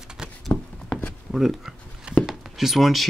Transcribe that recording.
Just one sheet.